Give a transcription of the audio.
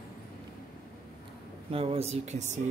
Now as you can see,